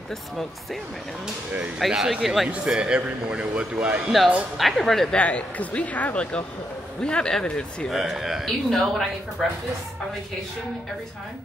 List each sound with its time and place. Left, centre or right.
1.9 s a man's voice: centre
4.6 s a man's voice: centre
5.1 s speech: centre
7.9 s a man's voice: centre